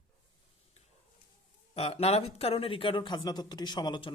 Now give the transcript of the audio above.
নানাবিধ কারণে রিকার্ডোর খাজনা তত্ত্বটির সমালোচনা।